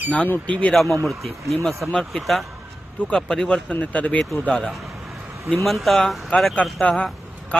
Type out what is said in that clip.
ನಾನು ಟಿ.ವಿ. ರಾಮಮೂರ್ತಿ, ನಿಮ್ಮ ಸಮರ್ಪಿತ ತೂಕ ಪರಿವರ್ತನೆ ತರಬೇತುದಾರ. ನಿಮ್ಮಂಥ ಕಾರ್ಯಕರ್ತ.